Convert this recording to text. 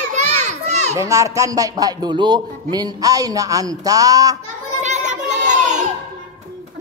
Dengarkan baik-baik dulu. Min aina anta?